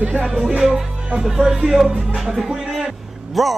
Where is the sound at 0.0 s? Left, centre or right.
Right.